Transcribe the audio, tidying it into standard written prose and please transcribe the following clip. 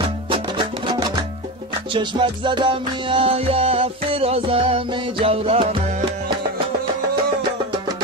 چشمک زده میایه فیروزه می جورانه.